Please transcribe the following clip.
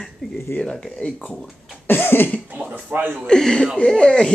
Nigga hit like an acorn. I'm about to fry your ass now. Yeah.